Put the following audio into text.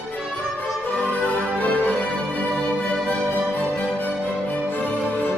(no speech)